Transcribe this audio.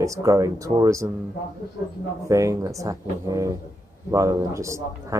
This growing tourism thing that's happening here, rather than just